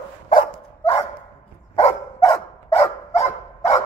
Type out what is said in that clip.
(no speech)